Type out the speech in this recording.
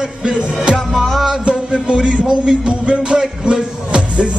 Breakfast. Got my eyes open for these homies moving reckless. It's